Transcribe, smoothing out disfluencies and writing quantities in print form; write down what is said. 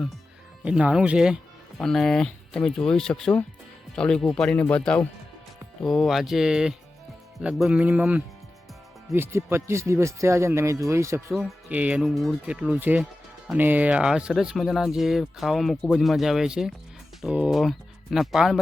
એ નાનું છે અને તમે જોઈ શકશો. ચાલો, એક ઉપાડીને બતાવું. તો આજે લગભગ મિનિમમ 20થી 25 દિવસ થયા છે અને તમે જોઈ શકશો કે એનું મૂળ કેટલું છે. અને આ સરસ મજાના જે ખાવામાં ખૂબ જ મજા આવે છે. તો એના પાન.